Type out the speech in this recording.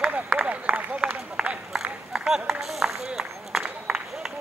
Go back, go back, go back and start.